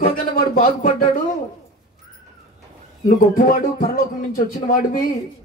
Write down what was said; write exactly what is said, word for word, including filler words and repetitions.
వాడు బాగుపడ్డాడు, నువ్వు గొప్పవాడు, పరలోకం నుంచి వచ్చిన వాడివి.